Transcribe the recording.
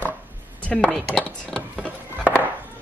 to make it.